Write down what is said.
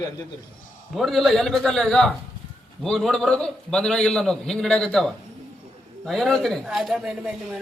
ನೋಡಿದಿಲ್ಲ, ಎಲ್ಲಿ ಬೇಕಲ್ಲ ಈಗ ಹೋಗಿ ನೋಡಿ ಬರೋದು, ಬಂದ ಇಲ್ಲ ಅನ್ನೋದು ಹಿಂಗೆ ನಡೆಯಾಕತ್ತಾವ. ನಾ ಏನು ಹೇಳ್ತೀನಿ?